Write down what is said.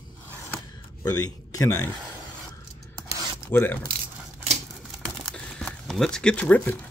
Or the Knife. Whatever. And let's get to ripping.